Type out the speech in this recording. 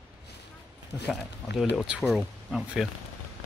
Look at it. I'll do a little twirl up for you.